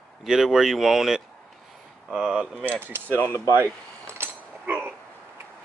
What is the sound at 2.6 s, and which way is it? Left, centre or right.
Speech, right.